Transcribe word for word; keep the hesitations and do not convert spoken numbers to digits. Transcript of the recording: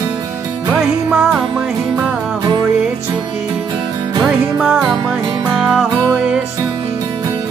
महिमा महिमा हो यीशु की, महिमा महिमा हो यीशु की।